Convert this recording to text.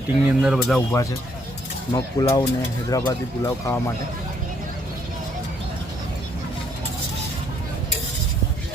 વેટિંગની અંદર બધા ઊભા છે મગ પુલાવ ને હૈદરાબાદી પુલાવ ખાવા માટે.